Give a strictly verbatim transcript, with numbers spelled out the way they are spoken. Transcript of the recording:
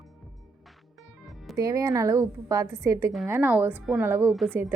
தேவையான அளவு உப்பு பார்த்து சேர்த்துக்குங்க. நான் ஒரு ஸ்பூன் அளவு உப்பு சேர்த்து.